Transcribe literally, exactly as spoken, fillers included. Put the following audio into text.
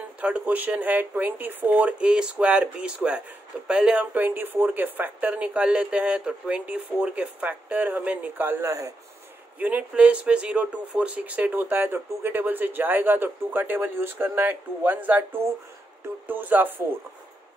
Third question है twenty four a square b square. तो पहले हम ट्वेंटी फोर के फैक्टर निकाल लेते हैं। तो ट्वेंटी फोर के फैक्टर हमें निकालना है। यूनिट प्लेस पे zero two four six eight होता है, तो टू के टेबल से जाएगा तो टू का टेबल यूज करना है। टू वन ज़ा to, to to ज़ा फोर।